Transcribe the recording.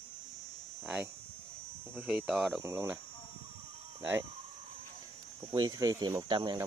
Đây, cúc quý phi to đụng luôn nè. Đấy. Cúc quý phi thì 100.000 đồng.